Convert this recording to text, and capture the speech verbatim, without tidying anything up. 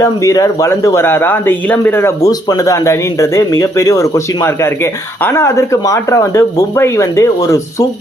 இளம் வீரர் வளர்ந்து வராரா, அந்த இளம் வீரரை பூஸ்ட் பண்ணுதா அந்த அணின்றது மிகப்பெரிய ஒரு கொஸ்டின் மார்க்கா இருக்கு. ஆனா அதற்கு மாற்றா வந்து மும்பை வந்து ஒரு.